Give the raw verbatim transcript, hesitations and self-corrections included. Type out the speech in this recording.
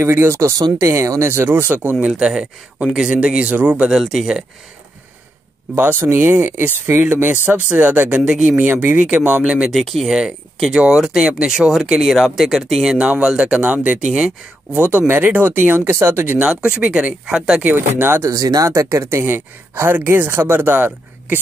Videos को सुनते हैं, उन्हें ज़रूर सुकून मिलता है, उनकी ज़िंदगी ज़रूर बदलती है। बात सुनिए, इस फील्ड में सबसे ज़्यादा गंदगी मियाँ बीवी के मामले में देखी है कि जो औरतें अपने शोहर के लिए राब्ते करती हैं, नाम वालदा का नाम देती हैं, वो तो मैरिड होती हैं, उनके साथ तो जिन्नात कुछ भी करें, हत्ता कि वो जिन्नात ज़िना तक करते हैं। हरगिज़ ख़बरदार।